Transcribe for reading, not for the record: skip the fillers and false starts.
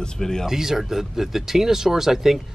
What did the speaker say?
This video. These are the Ctenosaurs, I think.